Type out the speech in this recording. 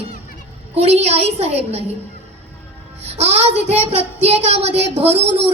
कोणीही आई साहेब नाही. आज इथे प्रत्येकामध्ये भरून.